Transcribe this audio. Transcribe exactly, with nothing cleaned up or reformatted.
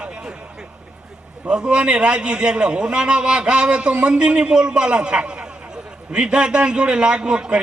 ભગવાને રાજી થયા એટલે હોનાના વાઘા આવે તો મંદિરની બોલબાલા થાય. વિધાતા જોડે લાગવગ કરી.